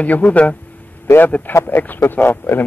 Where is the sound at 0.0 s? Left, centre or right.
Left.